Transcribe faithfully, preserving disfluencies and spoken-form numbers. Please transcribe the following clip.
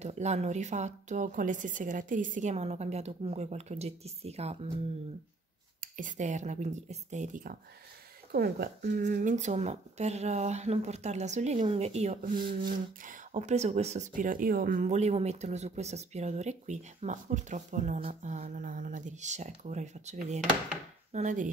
L'hanno rifatto con le stesse caratteristiche, ma hanno cambiato comunque qualche oggettistica mh, esterna, quindi estetica. Comunque, mm, insomma, per uh, non portarla sulle lunghe, io mm, ho preso questo aspiratore, io mm, volevo metterlo su questo aspiratore qui, ma purtroppo non, uh, non, non aderisce. Ecco, ora vi faccio vedere, non aderisce.